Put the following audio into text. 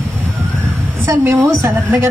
Sir మేము సనత్ నగర్.